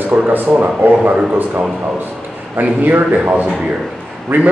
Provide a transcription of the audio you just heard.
Carcassona or Jaruco's Count House. And here the House of Beer.